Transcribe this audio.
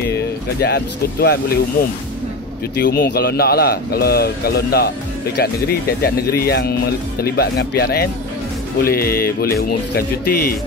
Kerajaan persekutuan boleh umum cuti umum kalau nak lah. Kalau nak dekat negeri, tiap-tiap negeri yang terlibat dengan PRN boleh umumkan cuti.